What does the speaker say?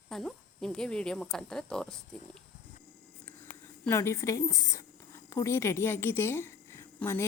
ನಾನು ನಿಮಗೆ ವಿಡಿಯೋ ಮುಖಾಂತರ ತೋರಿಸ್ತೀನಿ. ನೋಡಿ ಫ್ರೆಂಡ್ಸ್, ಪುಡಿ ರೆಡಿಯಾಗಿದೆ. ಮನೆ.